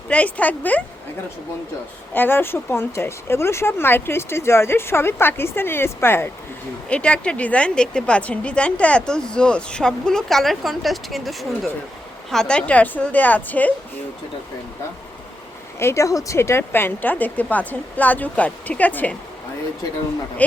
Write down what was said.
Price থাকবে 1150। 1150। এগুলো সব micro stitch georgette, সবই পাকিস্তানি ইন্সপায়ার্ড। এটা একটা ডিজাইন দেখতে পাচ্ছেন, ডিজাইনটা এত জোস, সবগুলো কালার কন্ট্রাস্ট কিন্তু সুন্দর। হাতায় টার্সেল দেওয়া আছে। এই হচ্ছে এটার প্যান্টটা। এইটা হচ্ছে এটার প্যান্টটা দেখতে পাচ্ছেন, প্লাজো কাট, ঠিক আছে? আর এই হচ্ছে এটার ওড়নাটা।